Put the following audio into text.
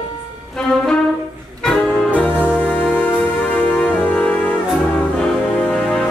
(no speech)